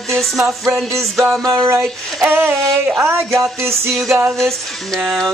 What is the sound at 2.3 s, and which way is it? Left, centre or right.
Speech, right.